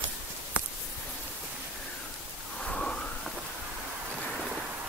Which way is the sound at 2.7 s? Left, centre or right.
Centre.